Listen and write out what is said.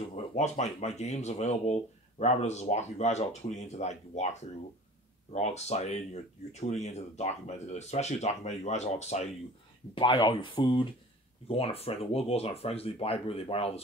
Once my game's available, Rabbit does his walkthrough. You guys are all tuning into that walkthrough. You're all excited. You're tuning into the documentary, especially the documentary. You guys are all excited. You buy all your food. You go on a friend. The world goes on a frenzy. They buy beer. They buy all this.